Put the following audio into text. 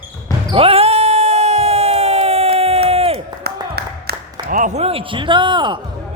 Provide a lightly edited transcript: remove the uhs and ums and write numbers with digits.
와! 아, 호영이 길다.